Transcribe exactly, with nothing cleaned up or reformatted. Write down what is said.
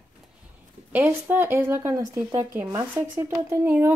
Esta es la canastita que más éxito ha tenido.